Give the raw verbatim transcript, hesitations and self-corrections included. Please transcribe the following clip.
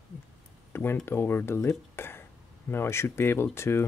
It went over the lip. Now I should be able to